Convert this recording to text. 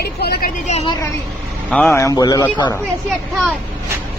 Follow કરી દેજો અમર રવિ. હા, એમ બોલેલા ખરા. 8058.